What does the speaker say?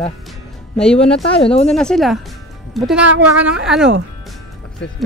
Naiwan na tayo, nauna na sila. Buti nakakuha ka ng ano.